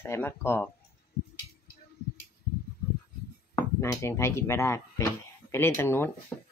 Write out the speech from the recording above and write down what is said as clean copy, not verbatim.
ใส่มะกอก มาเชียงไทยกินไม่ได้ไปเล่นตรงนู้น